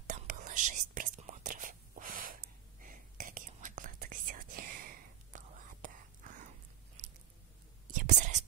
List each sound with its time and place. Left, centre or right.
0.0 s whispering: right
7.9 s whispering: right